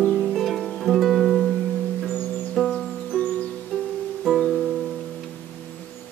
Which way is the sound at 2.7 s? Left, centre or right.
Centre.